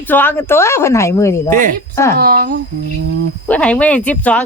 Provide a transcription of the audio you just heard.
12 ตัวเพิ่นให้มื้อนี้เนาะ เด้ 12 เพิ่นให้มื้อนี้ 12